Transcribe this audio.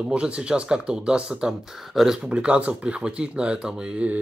Может, сейчас как-то удастся там республиканцев прихватить на этом и